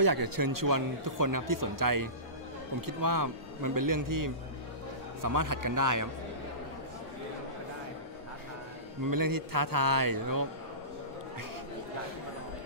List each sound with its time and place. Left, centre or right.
0.0 s speech: right
9.0 s speech: right